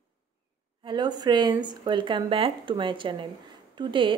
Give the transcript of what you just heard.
Hello friends, welcome back to my channel. Today